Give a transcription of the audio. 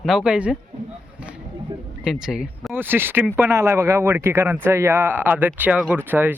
नाव काय याचं? त्यांचं आहे का? सिस्टीम पण आलाय बघा वडकीकरांचा या आदतच्या गुरचा.